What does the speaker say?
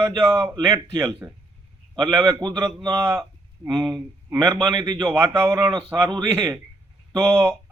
જ લેટ થયેલ છે. એટલે હવે કુદરતના મહેરબાનીથી જો વાતાવરણ સારું રહે તો.